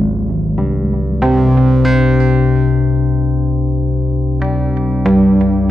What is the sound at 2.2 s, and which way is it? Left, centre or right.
Music, centre.